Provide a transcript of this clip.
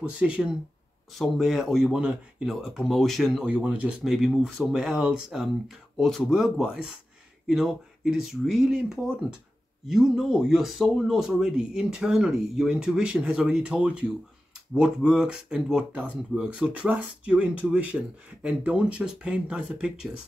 Position somewhere, or you want to, you know, a promotion, or you want to just maybe move somewhere else, also work-wise, you know, it is really important. You know, your soul knows already, internally, your intuition has already told you what works and what doesn't work. So trust your intuition and don't just paint nicer pictures.